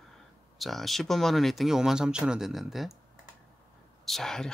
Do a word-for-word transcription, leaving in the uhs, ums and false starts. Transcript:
자, 십오만 원에 있던 게 오만 삼천 원 됐는데, 자,